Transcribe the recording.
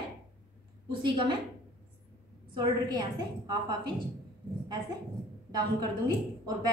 उसी का मैं शोल्डर के यहाँ से half half inch ऐसे डाउन कर दूंगी और बैक।